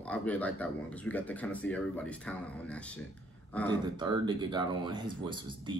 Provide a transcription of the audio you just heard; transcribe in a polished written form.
I really like that one because we got to kind of see everybody's talent on that shit. Then the third nigga got on, his voice was deep.